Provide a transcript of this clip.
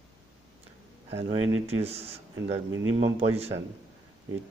And when it is in the minimum position, it